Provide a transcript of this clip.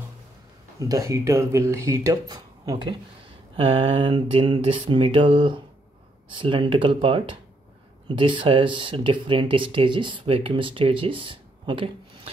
The heater will heat up. Okay, and then this middle cylindrical part, this has different stages, vacuum stages. Okay.